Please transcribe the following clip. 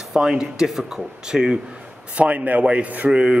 Find it difficult to find their way through.